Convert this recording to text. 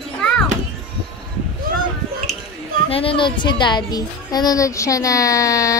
Nanonood si Daddy. Nanonood siya na.